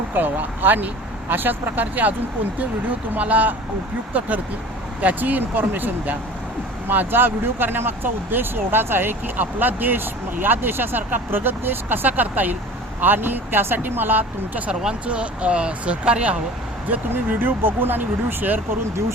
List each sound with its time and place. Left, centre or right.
0.1 s speech: right
3.2 s speech: right
4.9 s speech: right
15.0 s speech: right
17.2 s speech: right